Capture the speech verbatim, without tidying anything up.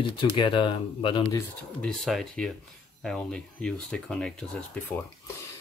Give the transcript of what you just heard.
Together, but on this, this side here I only use the connectors as before.